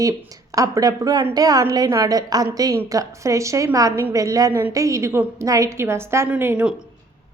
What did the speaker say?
అప్పుడప్పుడు అంటే online order అంతే. ఇంకా ఫ్రెష్ అయ్యి మార్నింగ్ వెళ్ళానంటే ఇదిగో నైట్కి వస్తాను నేను.